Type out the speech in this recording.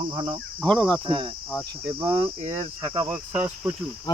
ঘন ঘন গাঁথনি। হ্যাঁ। আচ্ছা। এবং এর শাখা প্রশ্বাস প্রচুর।